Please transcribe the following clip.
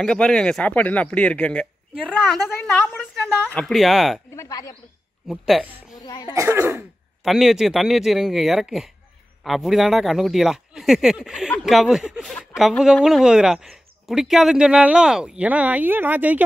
அங்கே பாருங்க, அங்கே சாப்பாடு என்ன அப்படியே இருக்கு அங்கே. அந்த சைடு நான் முடிச்சிட்டேன்டா. அப்படியா? முட்டை தண்ணி வச்சுக்க, தண்ணி வச்சுக்கிறேங்க, இறக்கு. அப்படிதான்டா கண்ணுக்குட்டிகளா, கப்பு கப்பு கப்புன்னு போகுதுடா. பிடிக்காதுன்னு சொன்னாலும் ஏன்னா ஐயோ நான் ஜெயிக்க.